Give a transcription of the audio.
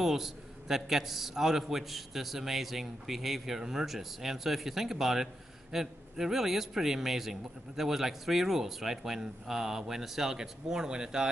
Rules that gets out of which this amazing behavior emerges. And so if you think about it, it really is pretty amazing. There was like three rules, right? When a cell gets born, when it dies,